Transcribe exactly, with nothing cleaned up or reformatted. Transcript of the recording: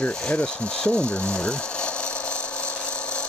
Edison cylinder motor.